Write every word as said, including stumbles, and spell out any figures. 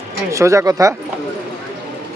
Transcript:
সোজা কথা।